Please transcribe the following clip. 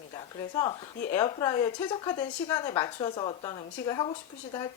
그래서 이 에어프라이어에 최적화된 시간에 맞춰서 어떤 음식을 하고 싶으시다 할